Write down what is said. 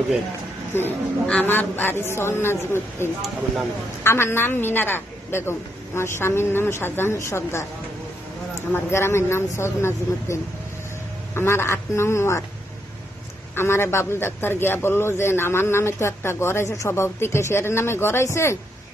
হ্যাঁ, আমার বাড়ি সন নাজিমুদ্দিন। আমার নাম মিনারা বেগম। আমার স্বামীর নাম শাহজাহান সর্দার। আমার গ্রামের নাম সর নাজিমুদ্দিন। আমার ৮ নং ওয়ার্ড। আমার বাবুল ডাক্তার গিয়া বললো যে আমার নামে তো একটা ঘর আছে, সভাপতি কেশিয়ারের নামে ঘর আইছে।